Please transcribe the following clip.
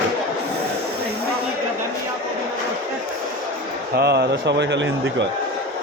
হ্যাঁ, এরা সবাই খালি হিন্দি কয়।